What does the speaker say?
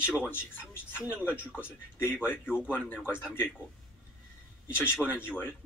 20억 원씩 3년간 줄 것을 네이버에 요구하는 내용까지 담겨 있고 2015년 2월.